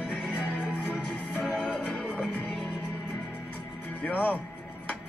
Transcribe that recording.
Yo.